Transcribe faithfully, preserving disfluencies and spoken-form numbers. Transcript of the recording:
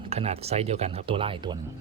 ขนาดไซส์เดียวกันครับตัวล่างอีกตัวหนึ่ง